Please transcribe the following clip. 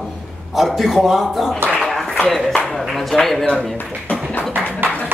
Articolata. Grazie, è stata una gioia veramente.